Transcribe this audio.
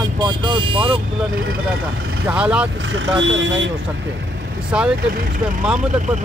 पहुंच रहा है। और फारूक अब्दुल्ला ने भी बताया था कि हालात इससे बेहतर नहीं हो सकते। इस सारे के बीच में मोहम्मद अकबर।